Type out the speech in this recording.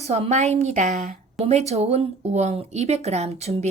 엄마입니다. 몸에 좋은 우엉 200g 준비.